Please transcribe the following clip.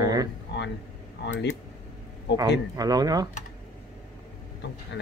On lift open เอาลองเนาะ ต้องอะไร